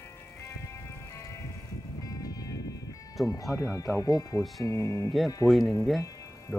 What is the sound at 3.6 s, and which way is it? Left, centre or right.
Speech, left.